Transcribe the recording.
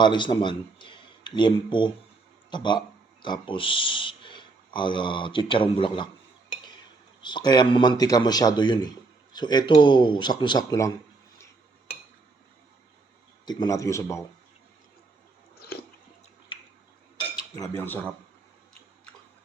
Pares naman, liempo, taba, tapos chicharon bulaklak. So, kaya mamantika masyado yun eh. So eto, saktong-sakto lang. Tikman natin yung sabaw. Grabe ang sarap.